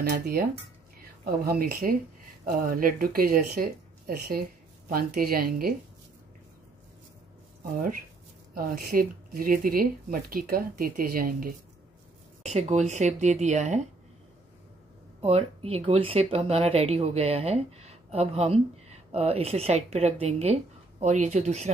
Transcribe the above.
बना दिया। अब हम इसे लड्डू के जैसे ऐसे बांधते जाएंगे और शेप धीरे धीरे मटकी का देते जाएंगे। इसे गोल शेप दे दिया है और ये गोल शेप हमारा रेडी हो गया है। अब हम इसे साइड पे रख देंगे और ये जो दूसरा।